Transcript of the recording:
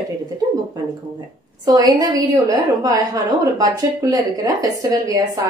எடுத்துட்டு புக் பண்ணிக்கோங்க. ஸோ இந்த வீடியோல ரொம்ப அழகான ஒரு பட்ஜெட்குள்ள இருக்கிற ஃபெஸ்டிவல் வியர்.